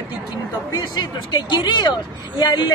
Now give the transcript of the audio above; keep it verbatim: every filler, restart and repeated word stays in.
Η κινητοποίησή τους και κυρίως η αλληλεγγύη.